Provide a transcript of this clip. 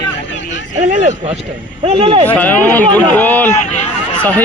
Sayan, good ball. Sahil.